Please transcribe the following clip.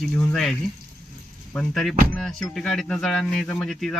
घेऊन जायची, पण तरी पण शेवटी गाडीतनं जळण न्यायचं म्हणजे ती.